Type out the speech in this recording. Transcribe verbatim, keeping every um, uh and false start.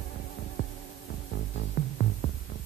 (no speech)